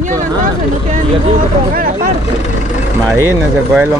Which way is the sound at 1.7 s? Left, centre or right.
Right.